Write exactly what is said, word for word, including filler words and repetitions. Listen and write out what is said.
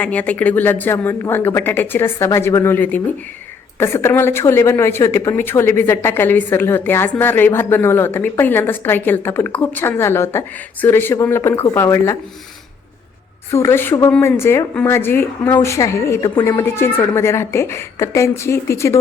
आणि आता इकडे गुलाबजामुन, वांग बटाट्याची रस्सा भाजी बनवली होती मी. तसं तर मला छोले बनवायचे होते, पण मी छोले भिजत टाकायला विसरले होते. आज नारळी भात बनवला होता. मी पहिल्यांदाच ट्राय केला होता, पण खूप छान झाला होता. सूरज शुभमला पण खूप आवडला. सूरज शुभम म्हणजे माझी मावशी आहे, इथं पुण्यामध्ये चिंचवडमध्ये राहते. तर त्यांची तिची दोन.